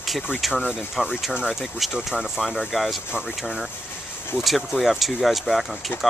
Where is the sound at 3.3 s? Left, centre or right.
Centre.